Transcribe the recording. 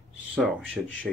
So, should